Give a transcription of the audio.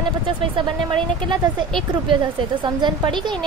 અને 50 પૈસા બંને મળીને કેટલા થશે? 1 રૂપિયો થશે. તો સમજણ પડી ગઈ ને?